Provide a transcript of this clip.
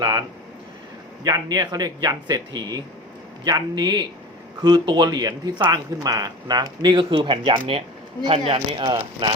ล้าน ยันเนี่ยเขาเรียกยันเศรษฐี ยันนี้คือตัวเหรียญที่สร้างขึ้นมานะ นี่ก็คือแผ่นยันเนี้ยแผ่นยันนี้เออนะ